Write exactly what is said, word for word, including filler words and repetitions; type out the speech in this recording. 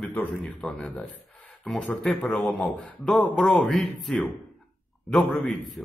Теж ніхто не дасть. Тому що ти переламав добровільців. Добровільців.